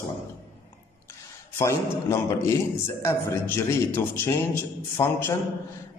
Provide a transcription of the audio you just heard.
1. Find number A, the average rate of change function.